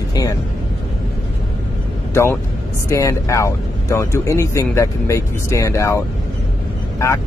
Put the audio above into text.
You can. Don't stand out. Don't do anything that can make you stand out. Act.